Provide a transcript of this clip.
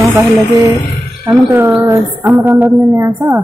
କହିଲେ ଯେ ଆମେ ତ ଆମର ଅଣ୍ଡର ନେଇ ଆସ।